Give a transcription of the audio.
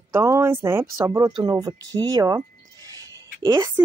Botões, né, pessoal? Broto novo aqui, ó. Esse